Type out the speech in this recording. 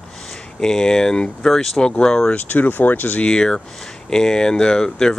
And very slow growers, 2 to 4 inches a year, and they're